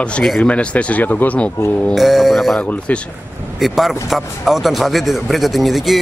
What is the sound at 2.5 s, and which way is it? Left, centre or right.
Speech, centre.